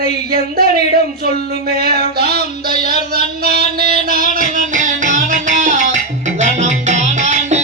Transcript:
எந்த இடம் சொல்லுமே. தாந்தையர் தன்னானே நானே நானனா தனம் தானே.